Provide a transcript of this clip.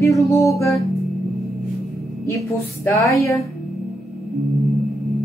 Берлога и пустая.